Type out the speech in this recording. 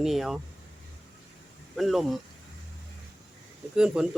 นี่เอา มันล่ม เมื่อคืนฝนต